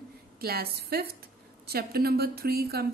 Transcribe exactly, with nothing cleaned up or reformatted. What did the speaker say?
Class fifth, chapter number three.